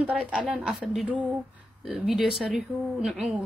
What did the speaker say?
ጥራይ ጣልያን ኣፈንዲዱ ቪድዮ ሰሪሑ ንዑ።